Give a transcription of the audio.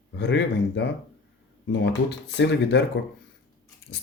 Гривень, да? Ну, а тут ціле відерко.